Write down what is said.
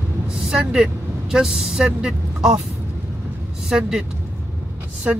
Send it. Just send it off. Send it. Send.